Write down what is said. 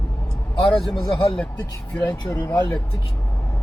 Aracımızı hallettik. Fren körüğünü hallettik.